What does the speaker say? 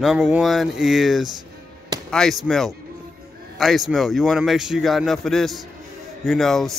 Number one is ice melt. Ice melt. You want to make sure you got enough of this. You know,